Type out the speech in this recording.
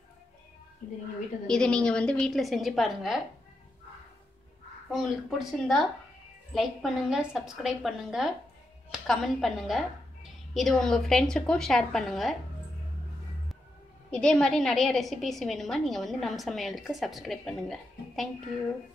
இது நீங்கள் வந்து வீட்டில் செஞ்சு பாருங்கள். உங்களுக்கு பிடிச்சிருந்தா லைக் பண்ணுங்கள், சப்ஸ்கிரைப் பண்ணுங்கள், கமெண்ட் பண்ணுங்கள். இது உங்கள் ஃப்ரெண்ட்ஸுக்கும் ஷேர் பண்ணுங்கள். இதே மாதிரி நிறைய ரெசிபிஸ் வேணுமா நீங்கள் வந்து நம்ம சமையலுக்கு சப்ஸ்கிரைப் பண்ணுங்கள். Thank you.